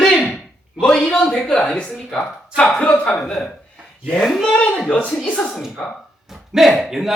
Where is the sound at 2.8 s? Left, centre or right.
Left.